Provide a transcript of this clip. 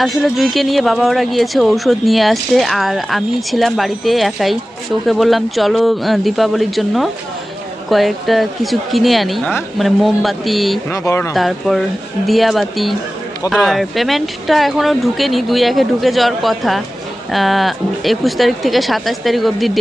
আসলে জুইকে নিয়ে বাবা ওরা গিয়েছে ঔষধ নিয়ে আসতে, আর আমি ছিলাম বাড়িতে একাই। তো ওকে বললাম চলো দীপাবলির জন্য কয়েকটা কিছু কিনে আনি, মানে মোমবাতি, তারপর দিয়াবাতি। আর পেমেন্টটা এখনও ঢুকেনি, দুই একে ঢুকে যাওয়ার কথা। 21 তারিখ থেকে 27 তারিখ অবধি।